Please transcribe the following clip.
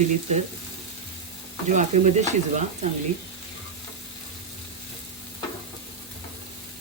दिली तर जी वाफेमध्ये शिजवा चांगली.